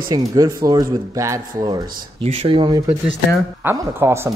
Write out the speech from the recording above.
Good floors with bad floors. You sure you want me to put this down? I'm gonna call some.